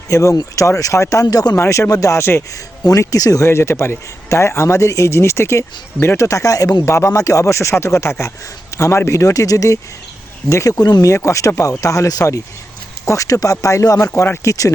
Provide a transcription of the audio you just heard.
এবং শয়তান যখন মানুষের মধ্যে আসে অনেক কিছুই হয়ে যেতে পারে। তাই আমাদের এই জিনিস থেকে বিরত থাকা এবং বাবা মাকে অবশ্য সতর্ক থাকা। আমার ভিডিওটি যদি দেখে কোনো মেয়ে কষ্ট পাও তাহলে সরি, কষ্ট পাইলেও আমার করার কিচ্ছু।